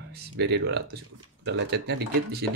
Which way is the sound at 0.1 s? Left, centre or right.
Right.